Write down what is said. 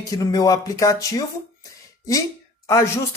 Aqui no meu aplicativo e ajusto.